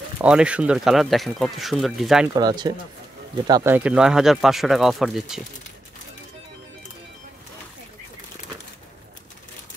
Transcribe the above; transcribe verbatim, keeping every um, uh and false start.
অনেক সুন্দর কালার, দেখেন কত সুন্দর ডিজাইন করা আছে, যেটা আপনাকে নয় হাজার পাঁচশো টাকা অফার দিচ্ছি।